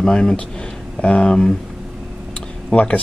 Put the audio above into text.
Moment. Like I